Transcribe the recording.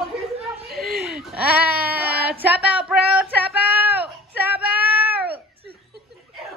Ah, tap out, bro. Tap out. Tap out.